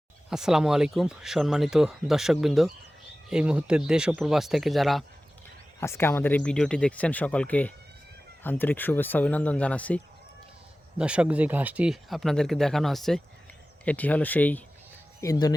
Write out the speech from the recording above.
আসসালামু আলাইকুম সম্মানিত দর্শকবৃন্দ, এই মুহূর্তে দেশ ও প্রবাস থেকে যারা আজকে আমাদের এই ভিডিওটি দেখছেন সকলকে আন্তরিক শুভেচ্ছা অভিনন্দন জানাচ্ছি। দর্শক, যে ঘাসটি আপনাদেরকে দেখানো হচ্ছে এটি হলো সেই।